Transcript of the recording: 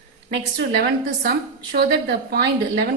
Next 11th sum, show that the point 11.